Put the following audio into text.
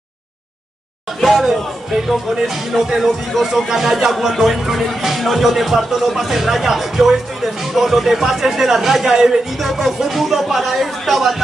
Vale, vengo con estilo, te lo digo, so canalla. Cuando entro en el vinilo yo te parto, no pases raya. Yo estoy desnudo, no te pases de la raya. He venido cojonudo para esta batalla.